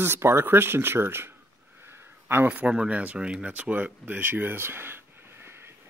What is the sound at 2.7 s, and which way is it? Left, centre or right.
Speech, centre.